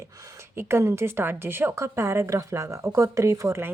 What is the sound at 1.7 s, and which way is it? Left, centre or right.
Speech, right.